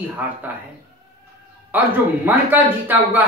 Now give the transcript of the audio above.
हारता है, और जो मन का जीता हुआ।